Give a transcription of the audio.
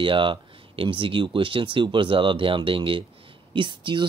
या MCQ questions के ऊपर ज़्यादा ध्यान देंगे। इस चीज़ों।